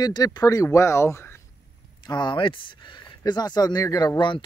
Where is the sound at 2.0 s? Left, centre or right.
Left.